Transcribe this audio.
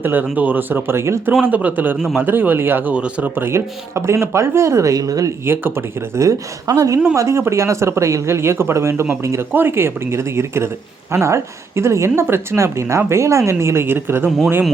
இருந்து ஒரு சிறப்பு ரயில், திருவனந்தபுரத்திலிருந்து மதுரை வழியாக ஒரு சிறப்பு ரயில் அப்படின்னு பல்வேறு ரயில்கள் இயக்கப்படுகிறது. ஆனால் இன்னும் அதிகப்படியான சிறப்பு ரயில்கள் இயக்கப்பட வேண்டும் அப்படிங்கிற கோரிக்கை அப்படிங்கிறது இருக்கிறது. ஆனால் இதில் என்ன பிரச்சனை அப்படின்னா, வேளாங்கண்ணியில் இருக்கிறது மூணே.